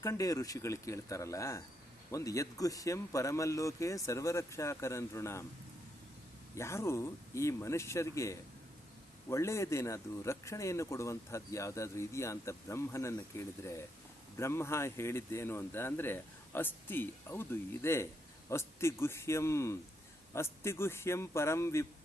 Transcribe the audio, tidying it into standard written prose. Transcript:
ಮಾರ್ಕಂಡೇಯ ಋಷಿಗಳು ಕೇಳ್ತಾರಲ್ಲ, ಒಂದು ಯದ್ಗುಹ್ಯಂ ಪರಮಲ್ಲೋಕೆ ಸರ್ವರಕ್ಷಾಕರ ನೃಣಾಂ, ಯಾರು ಈ ಮನುಷ್ಯರಿಗೆ ಒಳ್ಳೆಯದೇನಾದರೂ ರಕ್ಷಣೆಯನ್ನು ಕೊಡುವಂಥದ್ದು ಯಾವುದಾದ್ರೂ ಇದೆಯಾ ಅಂತ ಬ್ರಹ್ಮನನ್ನು ಕೇಳಿದರೆ, ಬ್ರಹ್ಮ ಹೇಳಿದ್ದೇನು ಅಂತ ಅಂದರೆ, ಅಸ್ತಿ, ಹೌದು ಇದೆ, ಅಸ್ತಿ ಗುಹ್ಯಂ, ಅಸ್ತಿ ಗುಹ್ಯಂ ಪರಂ.